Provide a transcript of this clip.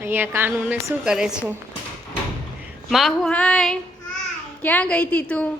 અહીંયા કાનૂને શું કરે છે? માહુ, હાય. ક્યાં ગઈ હતી તું?